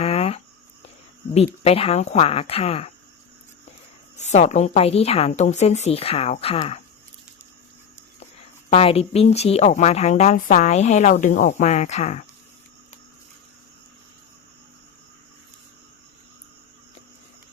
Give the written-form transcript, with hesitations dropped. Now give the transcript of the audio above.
บิดไปทางขวาค่ะ สอดลงไปที่ฐานตรงเส้นสีขาวค่ะ ปลายริบบิ้นชี้ออกมาทางด้านซ้ายให้เราดึงออกมาค่ะ